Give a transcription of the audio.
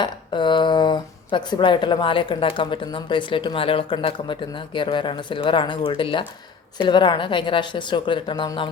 Flexible ആയിട്ടുള്ള മാലയൊക്കെ ഉണ്ടാക്കാൻ പറ്റുന്ന, ബ്രേസ്ലെറ്റ് മാലകളൊക്കെ ഉണ്ടാക്കാൻ പറ്റുന്ന ഗിയർ വയറാണ്. സിൽവറാണ്, ഗോൾഡില്ല, സിൽവറാണ്. കഴിഞ്ഞ പ്രാവശ്യം സ്റ്റോക്കിൽ റിട്ടേൺ.